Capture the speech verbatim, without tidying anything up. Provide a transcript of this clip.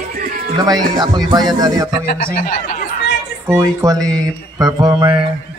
Ila may atong ibayad ani atong M C. Co-equally performer.